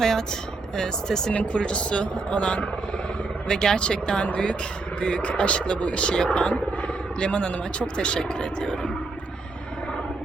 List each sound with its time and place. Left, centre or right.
0.0 s speech: centre
1.3 s speech: left